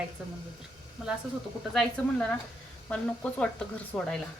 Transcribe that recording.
जायचं म्हणलं तर मला असंच होतं, कुठं जायचं म्हणलं ना मला नकोच वाटतं घर सोडायला.